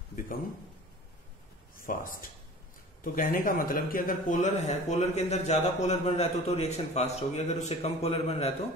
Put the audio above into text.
Become fast. तो कहने का मतलब कि अगर पोलर है, पोलर के अंदर ज्यादा पोलर बन रहा है तो रिएक्शन फास्ट होगी, अगर उससे कम पोलर बन रहा है तो।